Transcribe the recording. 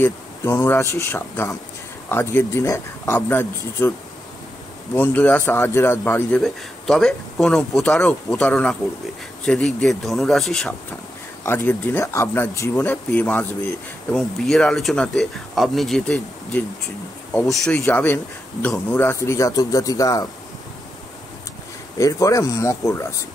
ধনুরাশি সাবধান। আজকের দিনে আপনার বন্ধুরা সাহায্যের হাত বাড়িয়ে দেবে, তবে কোনো প্রতারক প্রতারণা করবে, সেদিক দিয়ে ধনুরাশি সাবধান। আজকের দিনে আপনার জীবনে প্রেম আসবে এবং বিয়ের আলোচনাতে আপনি যেতে যে অবশ্যই যাবেন ধনুরাশির জাতক জাতিকা। এরপরে মকর রাশি।